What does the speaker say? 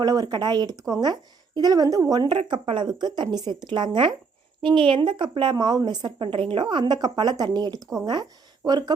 போல் ஒரு கடாய் எடுத்துக்கோங்க. இதில் வந்து 1.5 கப் அளவுக்கு தண்ணி சேர்த்துக்கலாங்க. நீங்கள் எந்த கப்பில் மாவு மெஷர் பண்ணுறீங்களோ அந்த கப்பால் தண்ணி எடுத்துக்கோங்க. ஒரு கப்.